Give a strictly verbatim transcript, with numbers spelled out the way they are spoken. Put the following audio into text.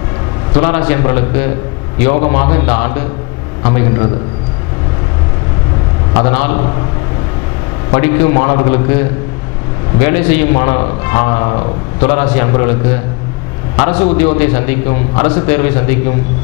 துளாராசி அன்பர்களுக்கு யோகமாக இந்த ஆண்டு அமைகின்றது. அதனால் படிக்கும் மாணவர்களுக்கு, வேலை செய்யும் மாணவ துளாராசி அன்பர்களுக்கு அரசு உத்தியோகத்தை சந்திக்கும், அரசு தேர்வை சந்திக்கும்.